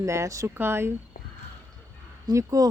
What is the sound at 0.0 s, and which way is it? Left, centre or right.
Speech, right.